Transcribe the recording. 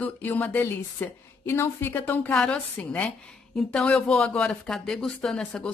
E uma delícia. E não fica tão caro assim, né? Então eu vou agora ficar degustando essa